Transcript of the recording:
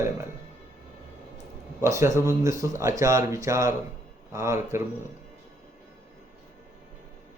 मिळालं. वास्तुशास्त्रामध्ये नुसतंच आचार, विचार, आहार, कर्म.